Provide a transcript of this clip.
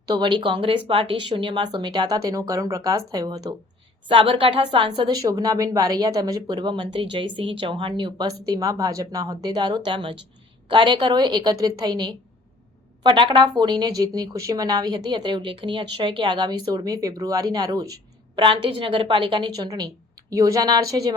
તો વળી કોંગ્રેસ પાર્ટી શૂન્યમાં સમેટાતા તેનો કરુણ પ્રકાશ થયો હતો. સાબરકાંઠા સાંસદ શોભનાબેન બારૈયા તેમજ પૂર્વ મંત્રી જયસિંહ ચૌહાણની ઉપસ્થિતિમાં ભાજપના હોદ્દેદારો તેમજ કાર્યકરોએ એકત્રિત થઈને ફટાકડા ફોડીને જીતની ખુશી મનાવી હતી. અત્રે ઉલ્લેખનીય છે કે આગામી 16મી ફેબ્રુઆરીના રોજ પ્રાંતિજ નગરપાલિકાની ચૂંટણી યોજાનાર છે, જેમાં